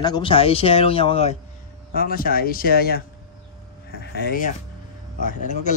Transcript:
Nó cũng xài IC luôn nha mọi người. Đó, nó xài IC nha. Hệ nha. Rồi đây nó có cái.